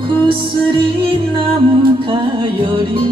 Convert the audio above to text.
薬なんかより。